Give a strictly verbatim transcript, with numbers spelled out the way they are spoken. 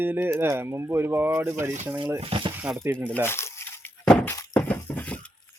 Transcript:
ഇതിൽ മുമ്പ് ഒരുപാട് പരീക്ഷണങ്ങൾ നടത്തിയിട്ടുണ്ട് അല്ലേ?